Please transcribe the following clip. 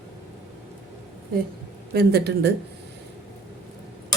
വെന്തിട്ടുണ്ട്.